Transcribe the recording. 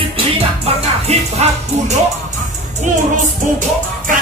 Disiplina, mga hip-hop puno, puros bugo.